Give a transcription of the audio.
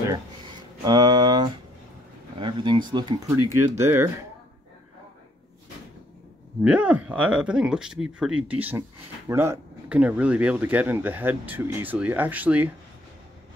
There. Everything's looking pretty good there. Yeah, everything looks to be pretty decent. We're not gonna really be able to get into the head too easily. Actually,